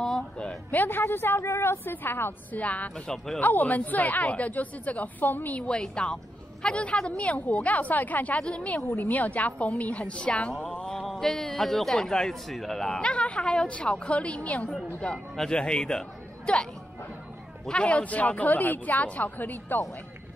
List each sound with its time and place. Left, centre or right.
0.0 s a sound: centre
0.7 s a woman's voice: left
2.5 s speech: left
8.9 s speech: left
10.7 s mantra: centre
11.0 s a man's voice: centre
13.0 s a man's voice: centre
17.6 s speech: left